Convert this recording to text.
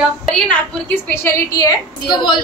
और ये नागपुर की स्पेशलिटी है, इसको बोलते।